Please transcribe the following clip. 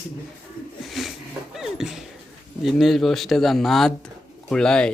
दिनेश बोष्टेचा नाद खुला आहे.